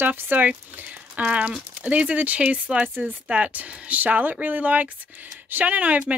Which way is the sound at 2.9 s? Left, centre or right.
Right.